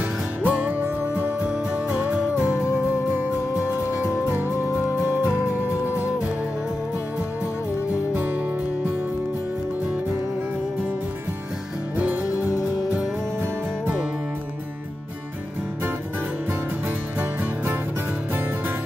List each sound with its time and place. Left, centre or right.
0.4 s music: right
3.2 s music: right